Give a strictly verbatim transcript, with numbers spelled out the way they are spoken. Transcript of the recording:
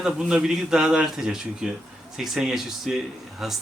Bununla birlikte daha da artacak çünkü seksen yaş üstü hasta.